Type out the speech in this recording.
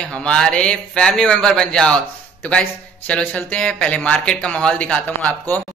हमारे family member बन जाओ। तो गाइस चलो चलते हैं, पहले मार्केट का माहौल दिखाता हूँ आपको।